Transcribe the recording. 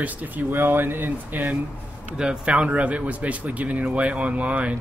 If you will, and the founder of it was basically giving it away online.